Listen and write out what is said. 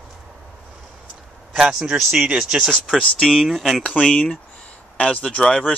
Passenger seat is just as pristine and clean as the driver's.